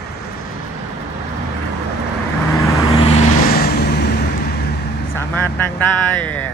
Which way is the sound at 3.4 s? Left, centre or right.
Left.